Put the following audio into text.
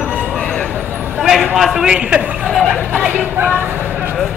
Where you want to eat?